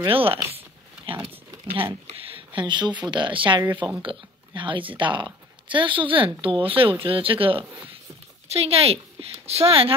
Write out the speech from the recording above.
Gorillas 这样子，你看很舒服的夏日风格，然后一直到这个数字很多，所以我觉得这应该虽然它。